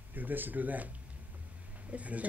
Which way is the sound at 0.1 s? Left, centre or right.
Right.